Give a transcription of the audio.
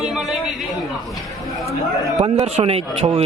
1526.